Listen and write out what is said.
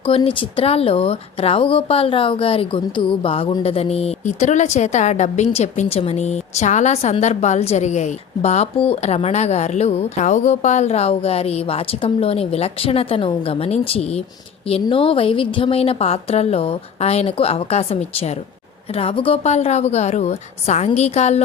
కొన్ని చిత్రాల్లో రావు గోపాలరావు గారి గొంతు బాగుండదని ఇతరుల చేత డబ్బింగ్ చెప్పించమని చాలా సందర్భాలు జరిగాయి. బాపు, రమణ గారు రావు గోపాలరావు గారి వాచకంలోని విలక్షణతను గమనించి ఎన్నో వైవిధ్యమైన పాత్రల్లో ఆయనకు అవకాశం ఇచ్చారు. రావు గోపాలరావు గారు సాంఘికాల్లో.